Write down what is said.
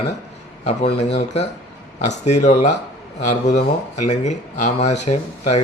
അപ്പോൾ നിങ്ങൾക്ക് അസ്ഥിയിലുള്ള അർബുദമോ അല്ലെങ്കിൽ ആമാശയം,